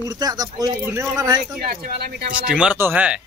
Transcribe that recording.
उड़ता है तब कोई उड़ने वाला रहेगा। स्टीमर तो है।